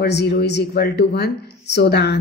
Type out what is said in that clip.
0 is equal to 1. So the